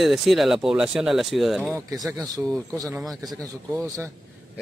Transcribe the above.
Decir a la población, a la ciudadanía. No, que saquen sus cosas nomás, que saquen sus cosas.